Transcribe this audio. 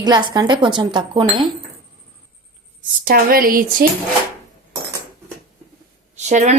Glass కంటే కొంచెం తక్కువనే. స్టవ్ వెలిగించి శర్వణ.